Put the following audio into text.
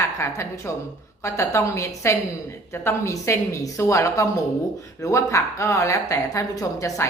ค่ะท่านผู้ชมก็จะต้องมีเส้นหมี่ซั่วแล้วก็หมู หรือว่าผักก็แล้วแต่ท่านผู้ชมจะใส่